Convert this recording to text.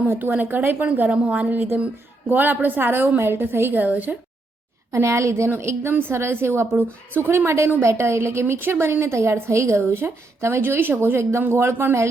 હતું અને કઢાઈ પણ ગરમ હોવાને લીધે ગોળ આપણો સારો એવો મેલ્ટ થઈ ગયો છે અને આ લીધેનું એકદમ સરસ એવું આપણું સુખડી માટેનું બેટર એટલે કે મિક્સર બનીને તૈયાર થઈ ગયું છે. તમે જોઈ શકો છો, એકદમ ગોળ પણ મેલ્ટ.